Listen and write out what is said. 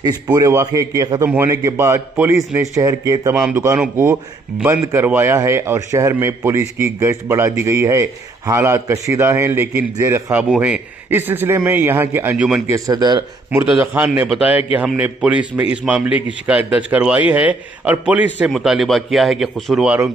इस पूरे वाक़ये के ख़त्म होने के बाद पुलिस ने शहर के तमाम दुकानों को बंद करवाया है और शहर में पुलिस की गश्त बढ़ा दी गई है। हालात कशीदा हैं लेकिन ज़ेर क़ाबू हैं। इस सिलसिले में यहाँ के अंजुमन के सदर मुर्तज़ा खान ने बताया कि हमने पुलिस में इस मामले की शिकायत दर्ज करवाई है और पुलिस से मुतालबा किया है कि कसूरवारों।